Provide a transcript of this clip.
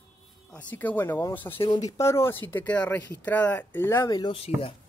Así que bueno, vamos a hacer un disparo, así te queda registrada la velocidad.